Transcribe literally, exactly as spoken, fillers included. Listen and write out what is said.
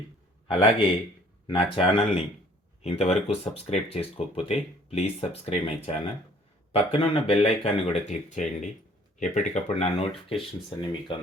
అలాగే నా ఛానల్ని ఇంతవరకు సబ్స్క్రైబ్ చేసుకోకపోతే please subscribe my channel. పక్కనున్న బెల్ ఐకాన్ని కూడా క్లిక్ చేయండి. ఎప్పటికప్పుడు నా నోటిఫికేషన్స్ అన్నీ మీకు.